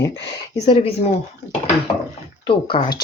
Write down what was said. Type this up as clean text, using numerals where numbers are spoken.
І зараз візьму такий товкач.